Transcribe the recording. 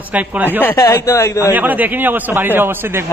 Subscribe করে দিও। একদম একদম। আমি এখনো দেখিনি অবশ্য, বাড়িতে অবশ্যই দেখবো।